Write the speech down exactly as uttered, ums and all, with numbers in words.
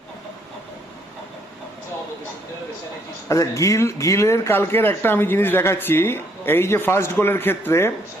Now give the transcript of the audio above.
আচ্ছা, গিল গিলের কালকের একটা আমি জিনিস দেখাচ্ছি। এই যে ফার্স্ট গোলের ক্ষেত্রে।